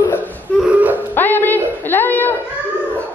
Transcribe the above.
Bye, Abby. We love you.